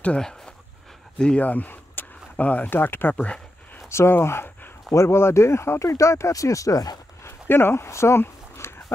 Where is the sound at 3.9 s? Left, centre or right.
Left.